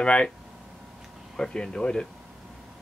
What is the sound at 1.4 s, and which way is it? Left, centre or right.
Speech, centre.